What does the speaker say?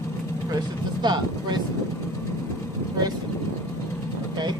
Press it to stop. Press it. Press it. Okay.